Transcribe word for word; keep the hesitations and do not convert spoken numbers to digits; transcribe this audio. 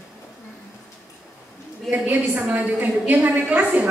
Biar dia bisa melanjutkan hidup. Dia nggak naik kelas ya.